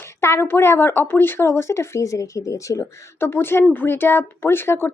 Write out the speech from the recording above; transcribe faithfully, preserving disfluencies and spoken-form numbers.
তার উপরে আবার অপরিষ্কার অবস্থায় এটা ফ্রিজে রেখে দিয়েছিল। তো বুঝেন ভুঁড়িটা পরিষ্কার করতে।